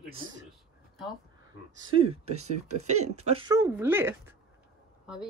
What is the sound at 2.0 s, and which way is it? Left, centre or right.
Speech, right.